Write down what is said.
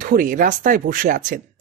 ধরে রাস্তায় বসে আছেন।